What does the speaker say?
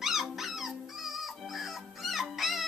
(no speech)